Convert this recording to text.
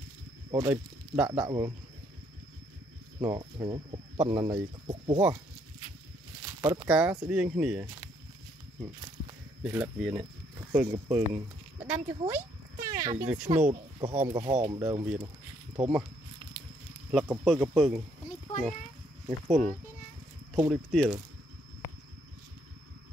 អូនអីដាក់មើលណ៎ឃើញប៉ុណ្ណានៃខ្ពស់ខ្ពស់ហ៎ប៉ុន្តែផ្កាស្តៀងគ្នានេះលឹកវានេះកពើងកពើង ដាំចំហួយ ហើយនឹងឆ្នូតក្រហមក្រហមដើមវានោះធំហ៎លឹកកំពើងកំពើង នេះពុល នេះពុលធំដូចផ្ទៀល។